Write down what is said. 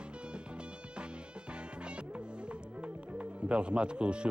Um belo remate com o Sr.